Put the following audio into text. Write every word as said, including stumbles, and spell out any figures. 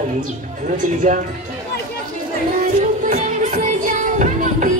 तू चली जा। रूप रंग सजाऊं।